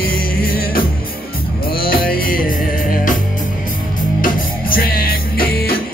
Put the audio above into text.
Yeah. Oh yeah. Drag me.